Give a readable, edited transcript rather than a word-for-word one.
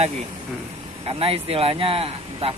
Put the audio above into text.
Lagi. Karena istilahnya entah.